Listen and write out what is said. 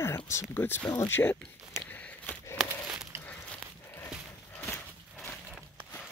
That was some good smelling shit.